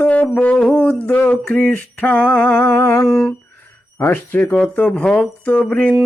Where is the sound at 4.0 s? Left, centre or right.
Left.